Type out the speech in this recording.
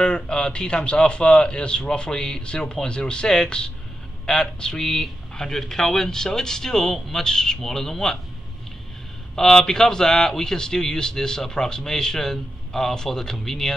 T times alpha is roughly 0.06 at 300 Kelvin, so it's still much smaller than 1. Because of that, we can still use this approximation for the convenience.